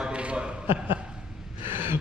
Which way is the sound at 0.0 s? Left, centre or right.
Right.